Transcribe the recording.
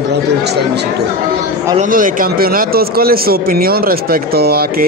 Campeonato que está en mi cinturón. Hablando de campeonatos, ¿cuál es su opinión respecto a que